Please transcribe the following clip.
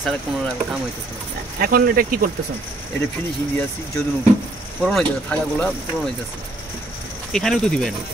ছাড়া কোনো কাম হইতেছে না। এখন এটা কি করতেছেন? এটা ফিনিশিং দিয়ে আসছি, যদুন পূরণ হইতেছে, ফাঁকাগুলো পূরণ হইতেছে। এখানেও তো দিবেন?